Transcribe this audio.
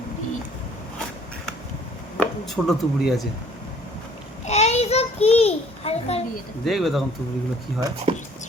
ছোট তুবড়ি আছে। এই সব কি হালকা। দেখবে তখন তুবড়িগুলো কি হয়।